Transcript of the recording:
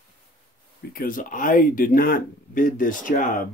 Because I did not bid this job.